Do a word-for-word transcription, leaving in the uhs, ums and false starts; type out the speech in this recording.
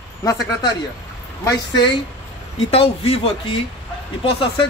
Na secretaria. Mas sei e está ao vivo aqui e posso assegurar.